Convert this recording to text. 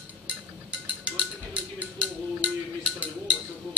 Ось такі думки міського голови міста Львова. Цілком.